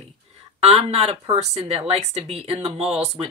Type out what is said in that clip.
I'm not a person that likes to be in the malls when